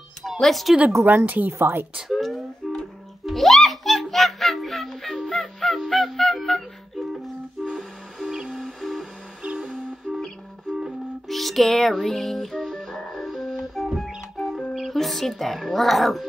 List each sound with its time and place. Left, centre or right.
0.4 s speech: centre
1.0 s speech: right
1.6 s a woman's voice: right
2.1 s music: centre
7.6 s music: centre
8.6 s music: centre
9.6 s music: centre
11.2 s music: centre
14.7 s speech: centre